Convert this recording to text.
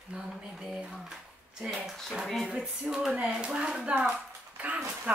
Non ho idea. Cioè, la confezione, guarda, carta.